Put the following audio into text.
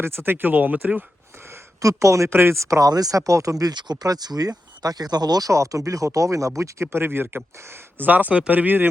30 км. Тут повний привід справний, все по автомобільчику працює. Так як наголошував, автомобіль готовий на будь-які перевірки. Зараз ми перевіримо.